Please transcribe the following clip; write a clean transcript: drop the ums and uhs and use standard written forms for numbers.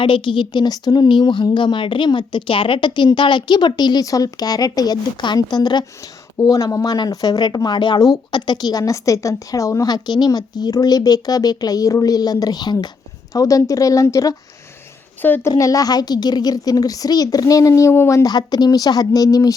ಆಕಿಗೆ ತಿನ್ನಿಸ್ತನು. ನೀವು ಹಂಗೆ ಮಾಡಿರಿ. ಮತ್ತು ಕ್ಯಾರೆಟ್ ತಿಂತಾಳಕ್ಕಿ, ಬಟ್ ಇಲ್ಲಿ ಸ್ವಲ್ಪ ಕ್ಯಾರೆಟ್ ಎದ್ದು ಕಾಣ್ತಂದ್ರೆ ಓ ನಮ್ಮಮ್ಮ ನನ್ನ ಫೇವ್ರೇಟ್ ಮಾಡ್ಯಾಳು ಅತ್ತಕ್ಕಿಗೆ ಅನ್ನಿಸ್ತೈತೆ ಅಂತ ಹೇಳಿ ಅವನು ಹಾಕೀನಿ. ಮತ್ತು ಈರುಳ್ಳಿ ಬೇಕೇ ಬೇಕಲ್ಲ, ಈರುಳ್ಳಿ ಇಲ್ಲಂದ್ರೆ ಹೆಂಗೆ? ಹೌದಂತೀರ ಇಲ್ಲಂತೀರೋ? ಸೊ ಇದ್ರನ್ನೆಲ್ಲ ಹಾಕಿ ಗಿರ್ ಗಿರ್ ತಿರುಗಿಸ್ರಿ. ಇದ್ರನ್ನೇನು ನೀವು ಒಂದು 10 ನಿಮಿಷ 15 ನಿಮಿಷ.